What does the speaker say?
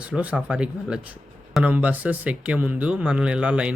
సఫారీకి వెళ్ళొచ్చు. మనం బస్సెస్ ఎక్కే ముందు మనల్ని ఇలా లైన్.